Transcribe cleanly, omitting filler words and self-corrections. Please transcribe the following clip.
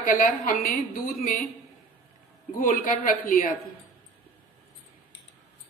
Colour हमने दूध में घोल कर रख लिया था।